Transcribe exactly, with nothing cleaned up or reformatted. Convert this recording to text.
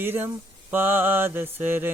പാദസര.